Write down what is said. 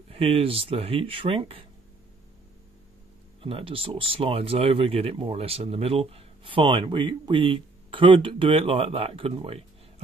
Here's the heatshrink, and that just sort of slides over, get it more or less in the middle. Fine, we could do it like that, couldn't we?